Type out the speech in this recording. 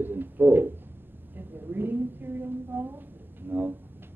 In full. Is there reading material involved? No.